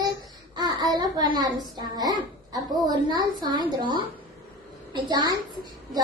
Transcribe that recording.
அதெல்லாம் பண்ண ஆரம்பிச்சிட்டாங்க. அப்போ ஒரு நாள் சாயந்தரம் ஜான்சி.